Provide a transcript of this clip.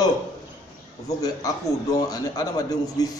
Il faut que a k'o dɔn ani adamadenw bi.